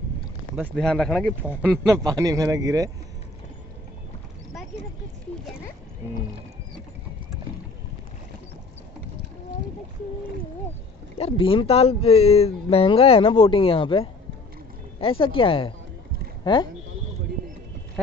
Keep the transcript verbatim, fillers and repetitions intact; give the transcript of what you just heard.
बस ध्यान रखना कि फोन ना पानी में ना गिरे। बाकी सब कुछ ठीक है ना? हम्म। अभी तक शुरू ही नहीं है। यार भीमताल महंगा है ना बोटिंग यहाँ पे, ऐसा क्या है? हैं?